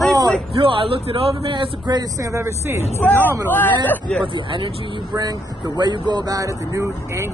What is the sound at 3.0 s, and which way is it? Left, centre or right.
Speech, left.